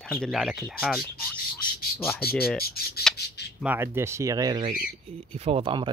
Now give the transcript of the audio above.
الحمد لله على كل حال. واحد ما عنده شيء غير يفوض أمره.